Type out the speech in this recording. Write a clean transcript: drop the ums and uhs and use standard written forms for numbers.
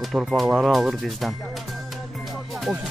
Bu torpaqları alır bizdən. O.